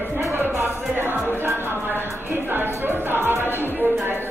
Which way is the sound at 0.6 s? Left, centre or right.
Right.